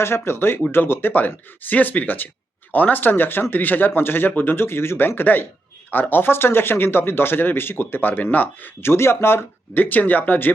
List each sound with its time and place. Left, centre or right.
0.0 s speech: left
8.8 s speech: left